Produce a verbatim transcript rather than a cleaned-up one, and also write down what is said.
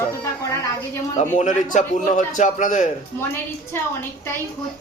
সততা করার আগে যেমন তা মনের ইচ্ছা পূর্ণ হচ্ছে আপনাদের? মনের ইচ্ছা অনেকটাই হচ্ছে।